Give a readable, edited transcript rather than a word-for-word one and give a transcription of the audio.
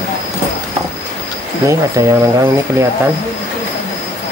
Ini ada yang renggang, ini kelihatan.